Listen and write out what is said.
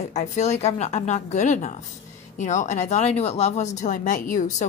I feel like I'm not good enough, you know, and I thought I knew what love was until I met you. So